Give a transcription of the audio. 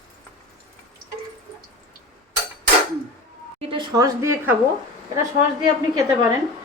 এটা সস দিয়ে খাবো, এটা সস দিয়ে আপনি খেতে পারেন।